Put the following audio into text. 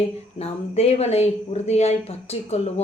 நாம் தேவனை உறுதியாய் பற்றி கொள்ளுவோம்.